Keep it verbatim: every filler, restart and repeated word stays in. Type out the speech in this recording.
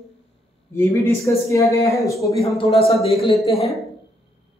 ये भी डिस्कस किया गया है, उसको भी हम थोड़ा सा देख लेते हैं।